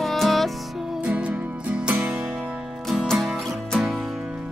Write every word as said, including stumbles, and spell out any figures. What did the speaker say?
Pasos.